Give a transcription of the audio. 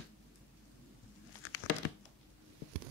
(no speech)